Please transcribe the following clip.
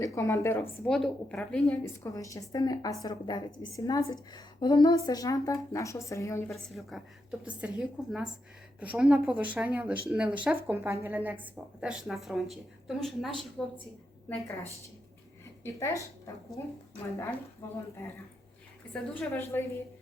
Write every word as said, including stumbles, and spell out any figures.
Командира взводу управління військової частини А сорок дев'ять вісімнадцять, головного сержанта нашого Сергія Універсалюка. Тобто Сергійко в нас пішов на повишення не лише в компанії Ленекспо, а теж на фронті, тому що наші хлопці найкращі. І теж таку медаль волонтера. І це дуже важливі.